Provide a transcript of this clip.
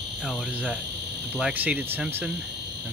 Oh, what is that? The black-seeded Simpson?